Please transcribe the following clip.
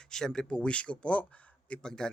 Siyempre po, wish ko po, ipagdadasal.